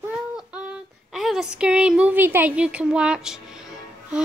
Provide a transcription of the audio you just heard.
Well, I have a scary movie that you can watch.